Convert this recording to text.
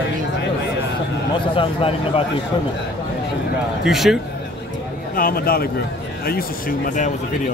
Most of the time, it's not even about the equipment. Do you shoot? No, I'm a dolly grill. I used to shoot. My dad was a video.